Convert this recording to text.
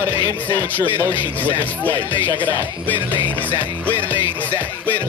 To influence your emotions with his flight. Check it out. Where the ladies at? Where the ladies at? Where the